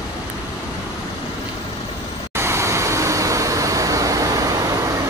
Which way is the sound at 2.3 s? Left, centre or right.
Right.